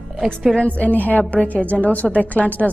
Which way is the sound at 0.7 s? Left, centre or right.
Left.